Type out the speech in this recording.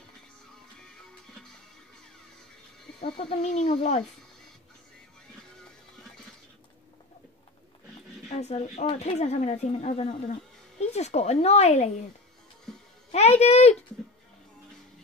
I've got the meaning of life. Oh, please don't tell me that teammate. No, they're not, they're not. He just got annihilated. Hey, dude!